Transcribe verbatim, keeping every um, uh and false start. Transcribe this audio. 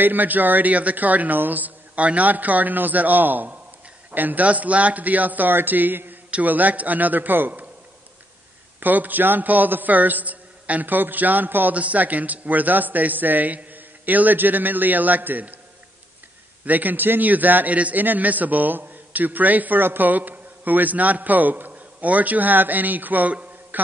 Majority of the Cardinals are not Cardinals at all, and thus lacked the authority to elect another pope. Pope John Paul the First and Pope John Paul the Second were thus, they say, illegitimately elected. They continue that it is inadmissible to pray for a pope who is not pope, or to have any, quote,